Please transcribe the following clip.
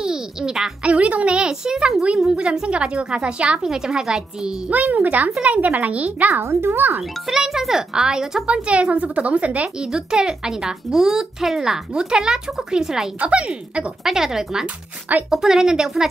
입니다. 아니, 우리 동네에 신상 무인 문구점이 생겨가지고 가서 쇼핑을 좀 하고 왔지. 무인 문구점 슬라임 대 말랑이 라운드 1. 슬라임 선수! 아, 이거 첫 번째 선수부터 너무 센데? 이 아니다. 무텔라 초코크림 슬라임. 오픈! 아이고, 빨대가 들어있구만. 아, 오픈을 했는데 오픈하지.